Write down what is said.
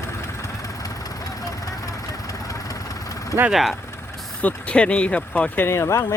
น่าจะสุดแค่นี้ครับ พอแค่นี้ละมั้ง